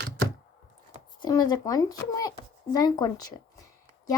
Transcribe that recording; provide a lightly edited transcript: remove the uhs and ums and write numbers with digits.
З цим ми закончимо. Закончили.